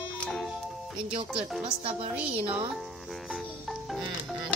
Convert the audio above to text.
เป็นโยเกิร์ตรสสตรอเบอรี่เนาะ